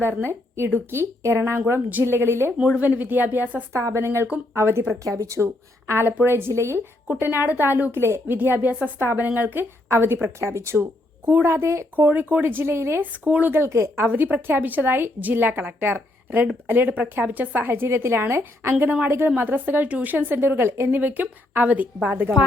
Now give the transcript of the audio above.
തുടർന്ന് ഇടുക്കി, എറണാകുളം ജില്ലകളിലെ മുഴുവൻ വിദ്യാഭ്യാസ സ്ഥാപനങ്ങൾക്കും അവധി പ്രഖ്യാപിച്ചു. ആലപ്പുഴ ജില്ലയിൽ കുട്ടനാട് താലൂക്കിലെ വിദ്യാഭ്യാസ സ്ഥാപനങ്ങൾക്ക് അവധി പ്രഖ്യാപിച്ചു. കൂടാതെ കോഴിക്കോട് ജില്ലയിലെ സ്കൂളുകൾക്ക് അവധി പ്രഖ്യാപിച്ചതായി ജില്ലാ collector. Red alert പ്രഖ്യാപിച്ച സാഹചര്യത്തിലാണ് അങ്കണവാടികൾ, മദ്രസകൾ, ട്യൂഷൻ സെന്ററുകൾ എന്നിവയ്ക്കും അവധി ബാധകമാണ്.